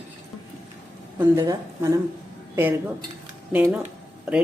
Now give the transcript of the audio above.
ముందుగా మనం పెరుగు, నేను